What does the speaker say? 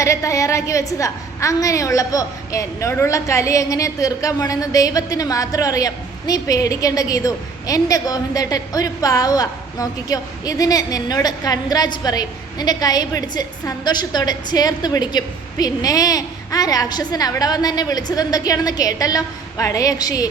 വരെ തയ്യാറാക്കി വെച്ചതാ. അങ്ങനെയുള്ളപ്പോൾ എന്നോടുള്ള കലി എങ്ങനെയാ തീർക്കാൻ പോണെന്ന് ദൈവത്തിന് മാത്രം അറിയാം. നീ പേടിക്കേണ്ട ഗീതു, എന്റെ ഗോവിന്ദേട്ടൻ ഒരു പാവ. നോക്കിക്കോ, ഇതിന് നിന്നോട് കൺഗ്രാജ് പറയും. നിന്റെ കൈ പിടിച്ച് സന്തോഷത്തോടെ ചേർത്ത് പിടിക്കും. പിന്നെ ആ രാക്ഷസൻ അവിടെ വന്ന് എന്നെ വിളിച്ചത് എന്തൊക്കെയാണെന്ന് കേട്ടല്ലോ. വടയക്ഷി.